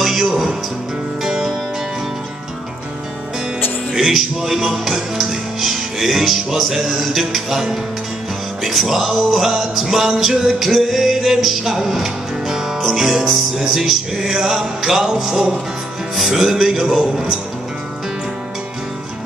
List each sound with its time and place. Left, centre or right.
0.0 s music: centre
3.9 s music: centre